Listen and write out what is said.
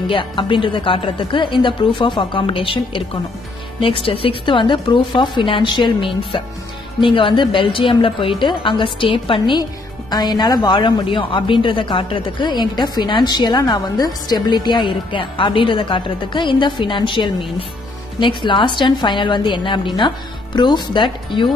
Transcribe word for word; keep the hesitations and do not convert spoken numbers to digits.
அப்படின்றத காட்டுறதுக்கு இந்த proof of accommodation இருக்கணும். நெக்ஸ்ட் சிக்ஸ்த் வந்து proof of financial means. நீங்க வந்து பெல்ஜியம்ல போயிட்டு அங்க ஸ்டே பண்ணி என்னால வாழ முடியும் அப்படின்றத காட்டுறதுக்கு, என்கிட்ட பினான்சியலா நான் வந்து ஸ்டெபிலிட்டியா இருக்கேன் அப்படின்றத காட்டுறதுக்கு இந்த financial means. Next last and final வந்து என்ன அப்படின்னா proof that you.